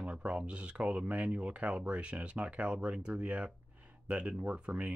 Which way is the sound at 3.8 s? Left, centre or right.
Centre.